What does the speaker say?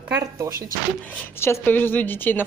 Картошечки. Сейчас повезу детей на